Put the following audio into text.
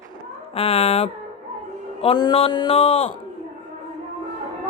অন্য অন্য।